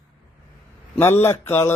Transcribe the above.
നല്ല കളർ.